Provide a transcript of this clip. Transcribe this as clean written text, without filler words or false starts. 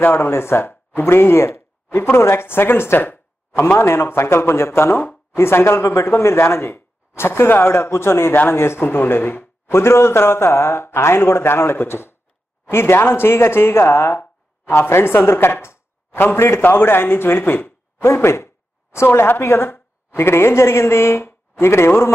రావడం లేదు సార్, ఇప్పుడు ఏం చేయాలి? ఇప్పుడు సెకండ్ స్టెప్, అమ్మా నేను ఒక సంకల్పం చెప్తాను, ఈ సంకల్పం పెట్టుకొని మీరు ధ్యానం చేయండి. చక్కగా ఆవిడ కూర్చొని ధ్యానం చేసుకుంటూ ఉండేది. కొద్ది రోజుల తర్వాత ఆయన కూడా ధ్యానంలోకి వచ్చేసి, ఈ ధ్యానం చేయగా చేయగా ఆ ఫ్రెండ్స్ అందరూ కట్, కంప్లీట్ తాగుడే ఆయన నుంచి వెళ్ళిపోయింది. సో వాళ్ళు హ్యాపీ కదా. ఇక్కడ ఏం జరిగింది? ఇక్కడ ఎవరు